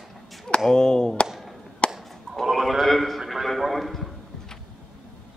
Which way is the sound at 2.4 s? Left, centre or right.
Centre.